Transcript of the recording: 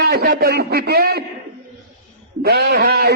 अशा परिस्थितीत जर हा.